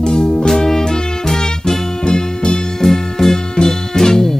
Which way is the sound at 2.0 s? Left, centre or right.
Left.